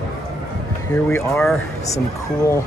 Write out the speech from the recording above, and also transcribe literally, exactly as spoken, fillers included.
Here we are, some cool